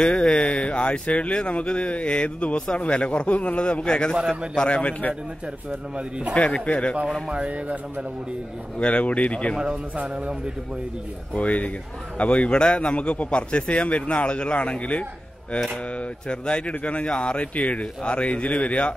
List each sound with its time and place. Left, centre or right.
0.0 s a man's voice: left
5.7 s speech: right
6.3 s a man's voice: left
7.3 s speech: right
8.7 s a man's voice: left
9.6 s speech: right
11.3 s a man's voice: left
16.3 s a man's voice: left